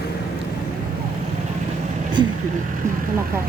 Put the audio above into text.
Terima kasih.